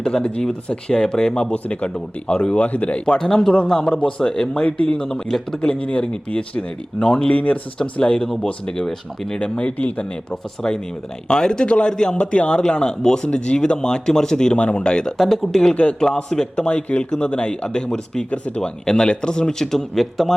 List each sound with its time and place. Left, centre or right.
0.0 s a man's voice: left
3.1 s a man's voice: centre
5.0 s speech: centre
5.6 s a man's voice: left
7.3 s speech: left
7.8 s a man's voice: left
8.9 s speech: centre
9.4 s a man's voice: left
10.6 s a man's voice: centre
15.2 s speech: centre
15.7 s a man's voice: left
16.6 s a man's voice: left
18.3 s speech: left
18.6 s speech: left